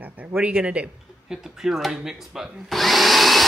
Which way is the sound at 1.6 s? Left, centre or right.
Centre.